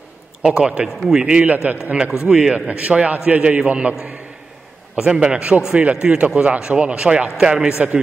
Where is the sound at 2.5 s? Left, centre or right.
Right.